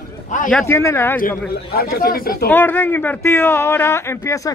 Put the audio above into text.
Ya tiene la Alca. Orden invertido, ahora empieza.